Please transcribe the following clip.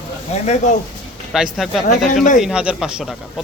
Price থাকবে আপনাদের জন্য 3500 টাকা।